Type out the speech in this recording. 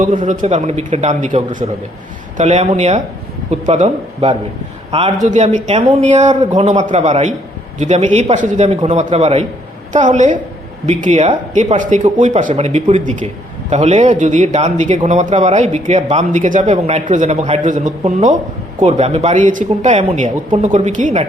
অগ্রসর হচ্ছে, তার মানে বিক্রিয়া ডান দিকে অগ্রসর হবে, তাহলে অ্যামোনিয়া উৎপাদন বাড়বে। আর যদি আমি অ্যামোনিয়ার ঘনমাত্রা বাড়াই, যদি আমি এই পাশে যদি আমি ঘনমাত্রা বাড়াই, তাহলে বিক্রিয়া এই পাশ থেকে ওই পাশে, মানে বিপরীত দিকে। তাহলে যদি ডান দিকে ঘনমাত্রা বাড়াই, বিক্রিয়া বাম দিকে যাবে এবং নাইট্রোজেন এবং হাইড্রোজেন উৎপন্ন করবে। আমি বাড়িয়েছি কোনটা? অ্যামোনিয়া। উৎপন্ন করবে কি?